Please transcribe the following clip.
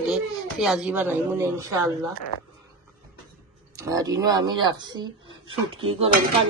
পেঁয়াজি বানাইমুনে ইনশাআল্লাহ। আর ইনো আমি রাখছি শুটকি গরম পানি।